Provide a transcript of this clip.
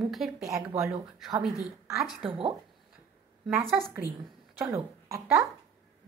মুখের প্যাক বলো, সবই দিই। আজ দেবো ম্যাসাজ ক্রিম। চলো একটা।